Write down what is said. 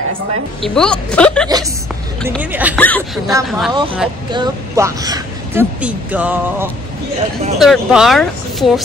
Ibu. Yes. Dingin ya. Kita mau hop ke bar ketiga. Third bar, fourth.